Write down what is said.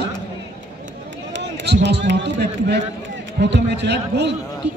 Subhash Mahato back to back প্রথম ম্যাচে এক গোল।